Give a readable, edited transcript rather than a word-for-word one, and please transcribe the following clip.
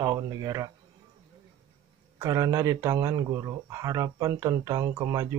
Negara. Karena di tangan guru, harapan tentang kemajuan.